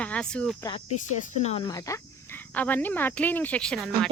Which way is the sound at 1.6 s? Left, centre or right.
Centre.